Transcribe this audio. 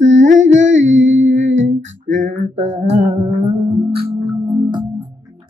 गई।